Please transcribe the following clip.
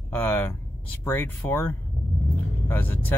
Sprayed for as a